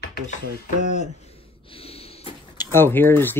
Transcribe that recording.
Just like that. Oh, here is